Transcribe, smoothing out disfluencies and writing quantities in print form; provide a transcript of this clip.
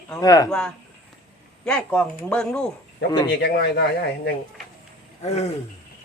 เอา เออ ว่ายายกองเบิ่งดู ยกขึ้นอีกจักหน่อยได้ยายยัง เออ